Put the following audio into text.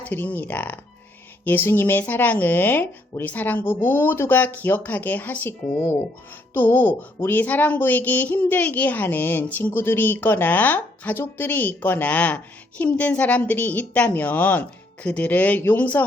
드립니다. 예수님의 사랑을 우리 사랑부 모두가 기억하게 하시고 또 우리 사랑부에게 힘들게 하는 친구들이 있거나 가족들이 있거나 힘든 사람들이 있다면 그들을 용서.